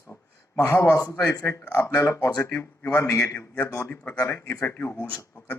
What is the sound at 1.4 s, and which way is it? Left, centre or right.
Speech, left.